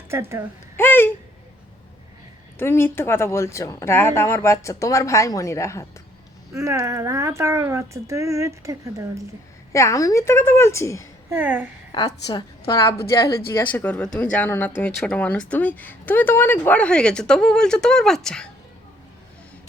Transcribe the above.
বাচ্চা তো। এই, তুমি মিথ্যে কথা বলছো। রাহাত আমার বাচ্চা, তোমার ভাই মনি রাহাত। না, রাহাত আমার বাচ্চা, তুমি মিথ্যে কথা বলছো। এ, আমি মিথ্যে কথা বলছি? হ্যাঁ। আচ্ছা, তোমার আব্বু যা হলে জিজ্ঞাসা করবে, তুমি জানো না, তুমি ছোট মানুষ, তুমি তুমি তো অনেক বড় হয়ে গেছো, তবুও বলছো তোমার বাচ্চা।